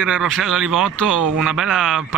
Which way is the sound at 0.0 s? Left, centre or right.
Centre.